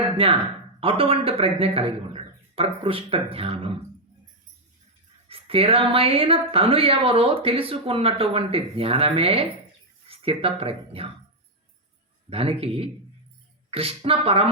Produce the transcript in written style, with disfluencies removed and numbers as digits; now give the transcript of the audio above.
ప్రజ్ఞ, అటువంటి ప్రజ్ఞ కలిగి ఉండడు. ప్రకృష్ట జ్ఞానం, స్థిరమైన తను ఎవరో తెలుసుకున్నటువంటి జ్ఞానమే స్థిత ప్రజ్ఞ. దానికి కృష్ణ.